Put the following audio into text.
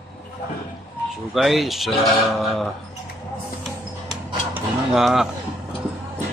So guys, ito na nga.